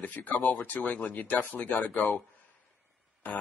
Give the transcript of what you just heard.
If you come over to England, you definitely got to go.